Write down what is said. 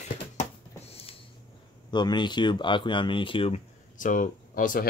Little mini cube, Aqueon mini cube. So also